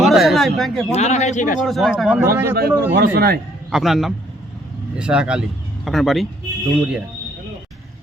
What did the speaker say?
ভরসা নাই। আপনার নাম? ইশাক আলী। আপনার বাড়ি? ডুমুরিয়া।